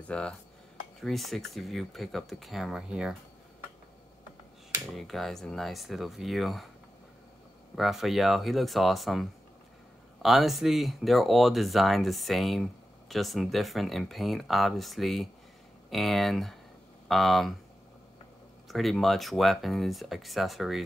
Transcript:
The 360 view, pick up the camera here. Show you guys a nice little view. Raphael, he looks awesome. Honestly, they're all designed the same, just in different in paint, obviously, and pretty much weapons, accessories.